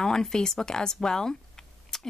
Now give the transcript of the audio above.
On Facebook as well.